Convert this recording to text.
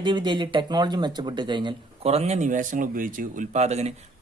സാങ്കേതികവിദ്യയിൽ ടെക്നോളജി മെച്ചപ്പെട്ട് കഴിഞ്ഞാൽ കുറഞ്ഞ നിവേശങ്ങൾ ഉപയോഗിച്ച് ഉൽപാദകന്